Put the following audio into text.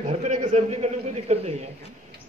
घर पे रह के सैंपलिंग करने में कोई दिक्कत नहीं है।